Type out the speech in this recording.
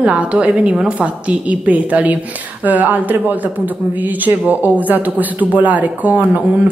Lato e venivano fatti i petali. Altre volte, appunto, come vi dicevo, ho usato questo tubolare con un